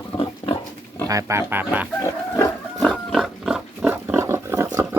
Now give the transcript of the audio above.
ไปไปไปไป